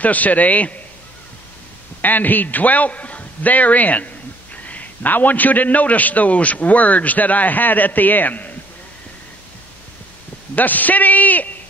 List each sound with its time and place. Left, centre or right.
0.0 s a man's voice: left
2.0 s a man's voice: left
10.5 s a man's voice: left